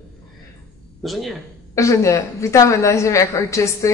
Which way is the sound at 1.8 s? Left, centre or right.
Left.